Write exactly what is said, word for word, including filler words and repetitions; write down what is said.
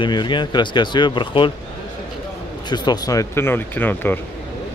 Yurgan, kraskasi yo'q, bir qo'l, uch yuz to'qson yetti nol ikki nol to'rt.